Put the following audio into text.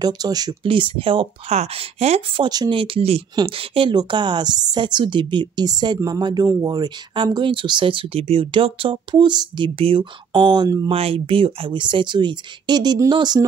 Doctor should please help her. Fortunately, Eloka has settled the bill. He said, Mama, don't worry. I'm going to settle the bill. Doctor, put the bill on my bill. I will settle it. He did not know.